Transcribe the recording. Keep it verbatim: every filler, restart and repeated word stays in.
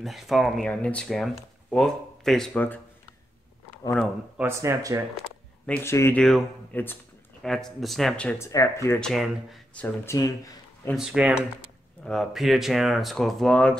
Follow me on Instagram or Facebook. Oh no, or Snapchat. Make sure you do. It's at the Snapchat's at Peter Chan seventeen. Instagram, uh, Peter Chan underscore vlogs.